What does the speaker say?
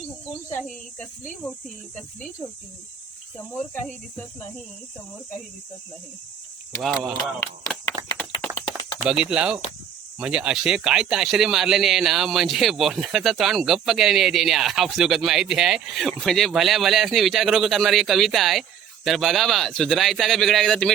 हुकुमशाही कसली मोठी कसली छोटी, समोर काही दिसत नाही, समोर काही दिसत नाही. वा वा, बघितला हो? म्हणजे असे काय ताशरे मारले नाही आहे ना, म्हणजे बोलणाराचा तोंड गप्प केले नाही त्याने आपसुकत, माहिती आहे. म्हणजे भल्या भल्या विचार करू करणारी एक कविता आहे. तर बघा बा, सुधरायचा का बिघडायचा तुम्ही.